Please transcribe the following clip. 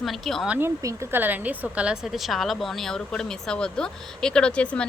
మనకి onion pink colour అండి. So colours అయితే చాలా బాగున్నాయి, ఎవరు కూడా మిస్ అవ్వద్దు. ఇక్కడ వచ్చేసి మనకి.